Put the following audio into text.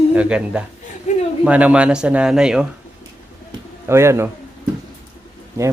Maganda. Mana-mana sa nanay, oh. Oh, yan, oh.